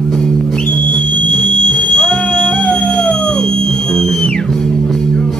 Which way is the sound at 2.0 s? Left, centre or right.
Centre.